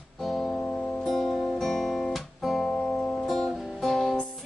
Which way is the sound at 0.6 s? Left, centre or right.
Left.